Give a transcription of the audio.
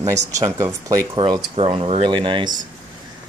Nice chunk of plate coral. It's grown really nice.